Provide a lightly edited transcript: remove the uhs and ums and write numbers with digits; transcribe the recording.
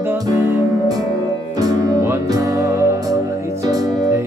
Damin muanna i chan.